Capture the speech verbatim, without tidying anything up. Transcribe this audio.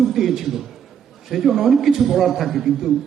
দিয়েছিল, সেই জন্য অনেক কিছু বলার থাকে, কিন্তু।